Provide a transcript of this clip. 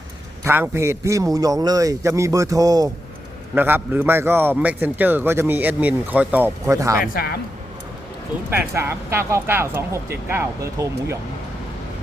ทางเพจพี่หมูหยองเลย จะมีเบอร์โทรนะครับ หรือไม่ก็ Messenger ก็จะมีแอดมินคอยตอบคอยถาม 83 083 999 2679 เบอร์โทรหมูหยอง